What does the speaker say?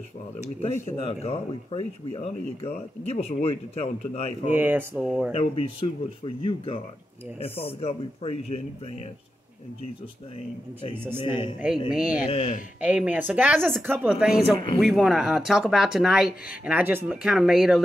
Father. We thank you now, God. We praise you. We honor you, God. And give us a word to tell them tonight, Father. Yes, Lord. That will be suitable for you, God. Yes. And Father God, we praise you in advance. In Jesus' name. In Jesus' name. Amen. Amen. Amen. So, guys, there's a couple of things that we want to talk about tonight. And I just kind of made a